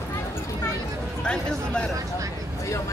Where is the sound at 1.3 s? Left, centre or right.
Centre.